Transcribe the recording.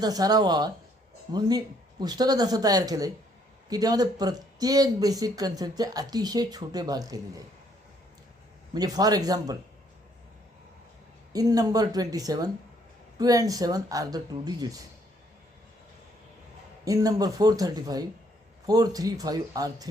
सराव व्हावा म्हणून मी पुस्तकच असं तयार केलं आहे की त्यामध्ये प्रत्येक बेसिक कन्सेप्टचे अतिशय छोटे भाग केलेले आहेत. म्हणजे for example, in number 27, 2 and 7 are the two digits. In number 435, 4, 3, 5 are three.